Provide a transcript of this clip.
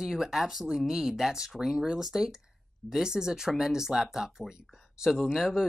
You absolutely need that screen real estate, this is a tremendous laptop for you. So the Lenovo